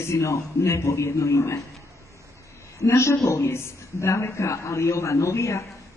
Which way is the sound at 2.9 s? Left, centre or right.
Left.